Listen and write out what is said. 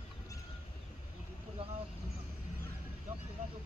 ऊपर जाना, जंप लेना जो।